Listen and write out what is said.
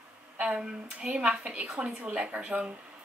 Hema vind ik gewoon niet heel lekker. Zo'n